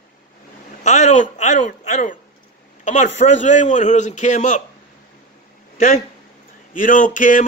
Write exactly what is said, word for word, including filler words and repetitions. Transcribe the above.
I don't, I don't, I don't, I'm not friends with anyone who doesn't cam up. Okay? You don't cam